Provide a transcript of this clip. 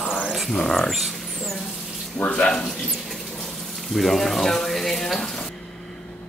It's not ours. Yeah. Where's that monkey? We don't know. No idea.